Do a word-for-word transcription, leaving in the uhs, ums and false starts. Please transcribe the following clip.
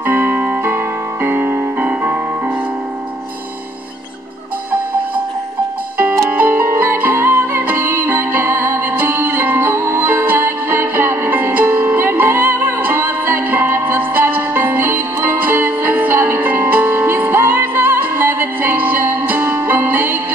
Macavity, Macavity, there's no one like Macavity. There never was a cat of such deceitfulness and suavity. His powers of levitation will make.